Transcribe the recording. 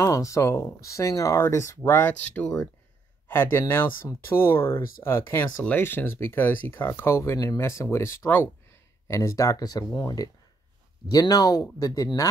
So singer-artist Rod Stewart had to announce some tours cancellations because he caught COVID and messing with his throat, and his doctors had warned it. You know, the